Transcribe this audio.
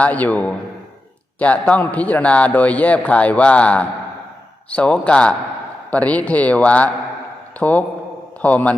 อยู่ จะต้องพิจารณาโดยแยบคายว่า โสกะ ปริเทวะ ทุกข์โทม